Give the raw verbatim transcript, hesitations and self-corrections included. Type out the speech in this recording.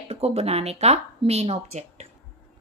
को बनाने का मेन ऑब्जेक्ट।